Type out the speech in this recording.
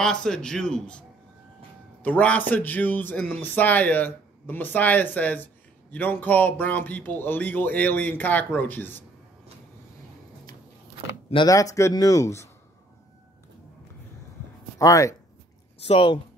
Rasa Jews. The Rasa Jews and the Messiah says you don't call brown people illegal alien cockroaches. Now that's good news. All right. So